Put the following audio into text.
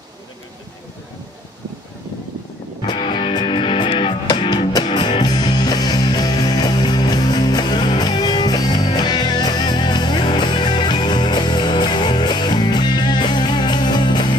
(no speech)